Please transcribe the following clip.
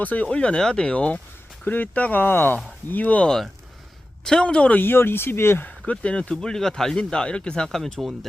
서서히 올려내야 돼요. 그래 있다가 2월 최종적으로 2월 20일 그때는 두블리가 달린다 이렇게 생각하면 좋은데.